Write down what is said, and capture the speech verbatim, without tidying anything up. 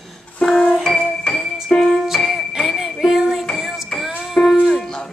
I have penis cancer and it really feels good. Louder.